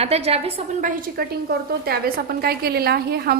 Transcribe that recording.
आता ज्यावेळेस आपण बाहीची कटिंग करतो त्यावेळेस आपण काय केलेलं आहे, हा